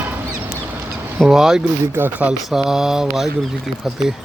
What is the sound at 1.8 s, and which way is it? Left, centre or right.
Speech, right.